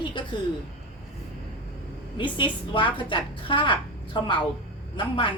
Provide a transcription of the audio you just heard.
นี่ก็คือ มิสซิสว้าวขจัดคราบเขม่าน้ำมัน